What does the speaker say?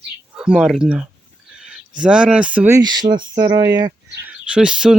Хмарно. Зараз вийшла з сарая, щось.